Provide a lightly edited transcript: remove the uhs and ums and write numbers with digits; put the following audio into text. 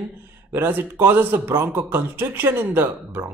Whereas it causes the bronchoconstriction in the